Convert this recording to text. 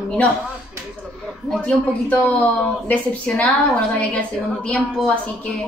Terminó. Aquí un poquito decepcionada, bueno, todavía queda el segundo tiempo, así que.